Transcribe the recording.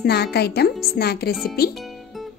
Snack item, snack recipe.